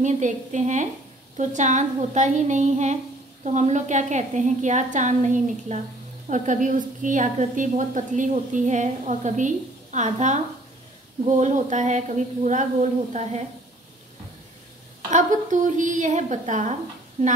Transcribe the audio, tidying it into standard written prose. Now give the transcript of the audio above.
में देखते हैं तो चांद होता ही नहीं है, तो हम लोग क्या कहते हैं कि आज चांद नहीं निकला। और कभी उसकी आकृति बहुत पतली होती है और कभी आधा गोल होता है, कभी पूरा गोल होता है। अब तू ही यह बता।